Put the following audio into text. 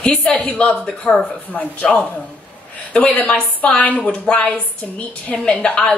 He said he loved the curve of my jawbone, the way that my spine would rise to meet him, and I